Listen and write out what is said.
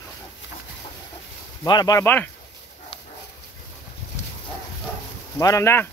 Bora, bora, bora. Bora andar.